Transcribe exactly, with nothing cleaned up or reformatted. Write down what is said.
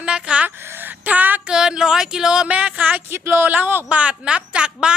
นะคะ ถ้าเกินร้อยกิโลแม่ค้าคิดโลละหกบาทนับจากบ้าน